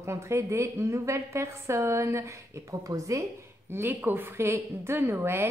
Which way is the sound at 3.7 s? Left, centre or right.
Right.